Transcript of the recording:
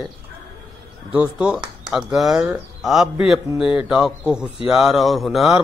दोस्तों, अगर आप भी अपने डॉग को होशियार और होनहार।